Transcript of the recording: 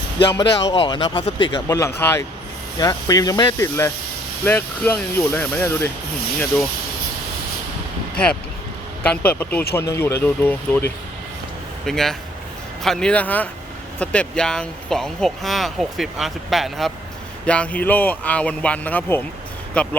ยังไม่ได้เอาออกนะพลาสติกอะบนหลังคาอีกเนี่ยฟิล์มยังไม่ได้ติดเลย เลขเครื่องยังอยู่เลยเห็นไหมเนี่ยดูดิอื้อหือเนี่ยดู แถบ การเปิดประตูชนยังอยู่เลยดูดูดูดิ เป็นไง คันนี้นะฮะ สเต็ปยาง 265 60 R18 นะครับ ยางฮีโร่ R11 นะครับผม กับ